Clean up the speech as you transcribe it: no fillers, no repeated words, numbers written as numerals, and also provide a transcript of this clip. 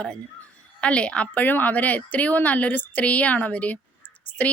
പറഞ്ഞു, അല്ലേ? അപ്പോഴും അവർ എത്രയോ നല്ലൊരു സ്ത്രീയാണവർ. സ്ത്രീ.